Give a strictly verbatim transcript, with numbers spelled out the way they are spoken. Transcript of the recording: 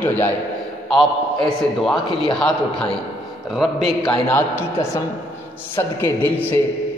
हो जाए। आप ऐसे दुआ के लिए हाथ उठाएं, रब्बे कायनात की कसम, सदके दिल से।